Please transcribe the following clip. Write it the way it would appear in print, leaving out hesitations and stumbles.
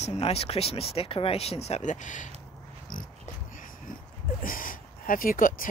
Some nice Christmas decorations up there. Have you got